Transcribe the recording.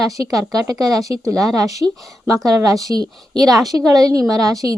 ರಾಶಿ, ಕರ್ಕಾಟಕ ರಾಶಿ, ತುಲಾ ರಾಶಿ, ಮಕರ ರಾಶಿ. ಈ ರಾಶಿಗಳಲ್ಲಿ ನಿಮ್ಮ ರಾಶಿ.